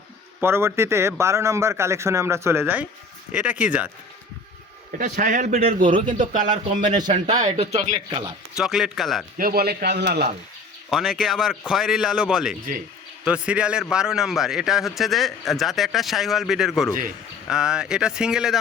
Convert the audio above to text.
পরবর্তীতে 12 নম্বর কালেকশনে আমরা চলে যাই। এটা কি জাত? এটা সাহেল বিডের গরু, কিন্তু কালার কম্বিনেশনটা একটু chocolate colour. Chocolate colour. কেউ বলে কাজলা লাল। অনেকে আবার খয়েরি লালও বলে। জি। তো সিরিয়ালের 12 নাম্বার, এটা হচ্ছে যে যাতে একটা শাহিওয়াল বিডের গরু। জি। এটা সিঙ্গেলে দাম।